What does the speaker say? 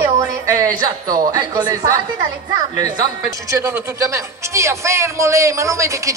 Leone. Esatto, ecco le zampe. Si parte dalle zampe. Le zampe succedono tutte a me. Stia fermo lei, ma non vede che